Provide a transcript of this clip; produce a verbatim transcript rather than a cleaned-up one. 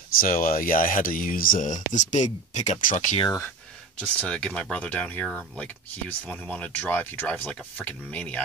So, uh, yeah, I had to use uh, this big pickup truck here just to get my brother down here. Like, he was the one who wanted to drive. He drives like a freaking maniac.